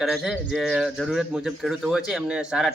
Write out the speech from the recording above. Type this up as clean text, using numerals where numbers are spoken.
કરે છે. જે જરૂરિયાત મુજબ ખેડૂતો હોય છે એમને સારા.